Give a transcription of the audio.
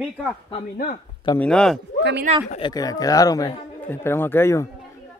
Mica, camina. Caminar. Camina. Es que ya quedaron, ve. Esperemos aquello.